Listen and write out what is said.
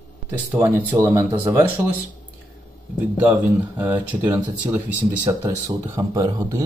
Тестування цього елемента завершилось. Віддав він 14,83 Ах.